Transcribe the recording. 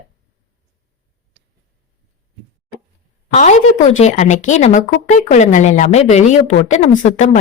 ஆயுத பூஜை அன்னைக்கு நம்ம குப்பை குளங்கள் எல்லாமே வெளியே போட்டு நம்ம சுத்தம்.